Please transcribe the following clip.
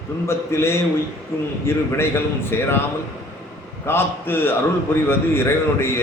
துன்பத்திலே உய்க்கும் இரு வினைகளும் சேராமல் காத்து அருள் புரிவது இறைவனுடைய.